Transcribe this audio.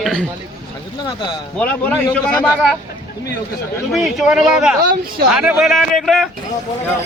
सांगितलं ना आता. बोला बोला, हिशोबाने मागा. तुम्ही योग्य सांगा. तुम्ही हिशोबाने मागा. अरे बैल, अरे इकडं.